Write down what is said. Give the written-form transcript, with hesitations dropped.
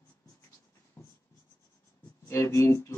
AB into.